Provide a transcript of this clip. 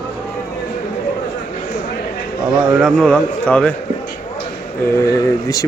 Ama önemli olan tabi dişi.